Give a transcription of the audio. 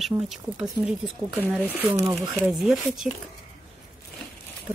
Башмачку, посмотрите, сколько нарастил новых розеточек.